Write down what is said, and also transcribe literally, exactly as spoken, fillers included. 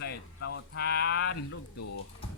ส่เตาถ่านลูกตู่